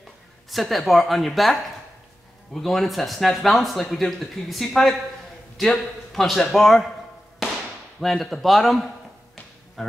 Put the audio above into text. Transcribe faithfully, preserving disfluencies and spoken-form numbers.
Set that bar on your back. We're going into that snatch balance like we did with the P V C pipe. Dip, punch that bar, land at the bottom. All